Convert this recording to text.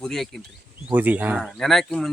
ಬೂದಿ ಹಾಕಿನ್ರಿ. ಬೂದಿ, ಹಾಂ. ನೆನಾಕಿ.